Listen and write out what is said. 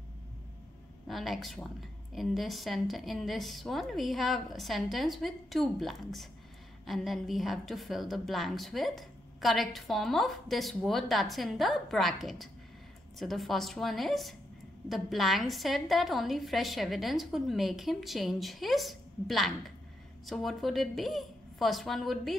Now next one. In this one we have a sentence with two blanks, and then we have to fill the blanks with correct form of this word that's in the bracket. So the first one is, the blank said that only fresh evidence would make him change his blank. So what would it be? First one would be